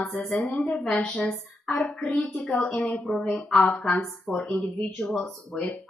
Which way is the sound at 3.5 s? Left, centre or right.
Centre.